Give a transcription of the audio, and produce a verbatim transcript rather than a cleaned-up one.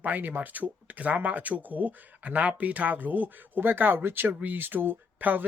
ပိုင်းတွေမှာတချို့ကစားမအချို့ကိုအနာပေးထားသလိုဟိုဘက်က Richard Rees တို့ Pelvin